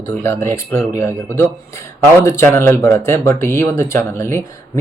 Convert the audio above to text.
ಇಲ್ಲಾಂದರೆ explore video ಆಗಿರ್ಬೋದು, ಆ ಒಂದು ಚಾನಲಲ್ಲಿ ಬರುತ್ತೆ. ಬಟ್ ಈ ಒಂದು ಚಾನಲಲ್ಲಿ.